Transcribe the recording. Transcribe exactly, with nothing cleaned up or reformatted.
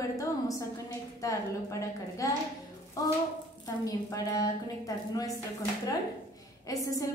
Puerto vamos a conectarlo para cargar o también para conectar nuestro control. Este es el